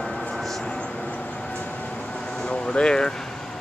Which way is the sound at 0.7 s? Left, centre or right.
Centre.